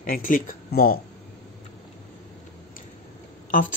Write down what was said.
and click More. After